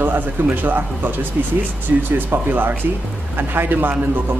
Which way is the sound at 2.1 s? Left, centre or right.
Right.